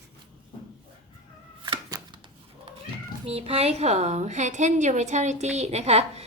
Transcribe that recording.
มีไพ่ของ Heighten Your Vitality นะคะ